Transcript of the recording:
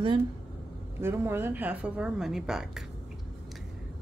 Then a little more than half of our money back.